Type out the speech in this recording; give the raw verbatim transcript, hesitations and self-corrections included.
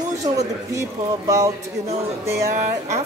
Usually the people about, you know, they are.